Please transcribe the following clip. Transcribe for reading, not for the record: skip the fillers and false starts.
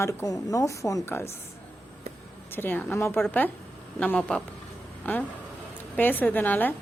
யாருக்கும் no phone calls. சரியா? நம்ம பொழப்ப நம்ம பார்ப்போம். பேசுறதுனால.